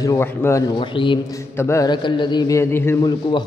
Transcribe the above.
الرحمن الرحيم. تبارك الذي بيده الملك.